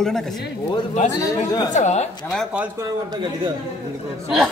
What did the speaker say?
ఎలా కాల్చుకునే ఉంటా గట్టిగా.